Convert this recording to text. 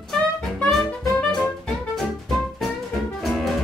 (no speech)